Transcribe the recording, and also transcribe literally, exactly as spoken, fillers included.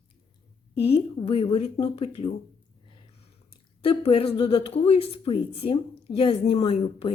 і виворітну петлю. Тепер з додаткової спиці я знімаю.